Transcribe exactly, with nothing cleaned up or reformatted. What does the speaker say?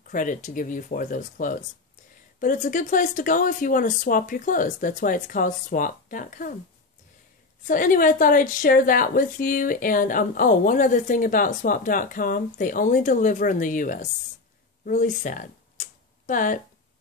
credit to give you for those clothes. But it's a good place to go if you want to swap your clothes. That's why it's called swap dot com. So anyway, I thought I'd share that with you. And, um, oh, one other thing about swap dot com, they only deliver in the U S. Really sad. But